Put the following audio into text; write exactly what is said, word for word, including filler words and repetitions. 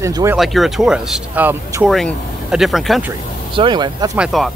Enjoy it like you're a tourist, um, touring a different country. So anyway, that's my thought.